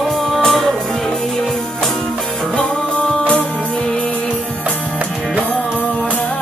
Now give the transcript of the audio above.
Hold me, Lord.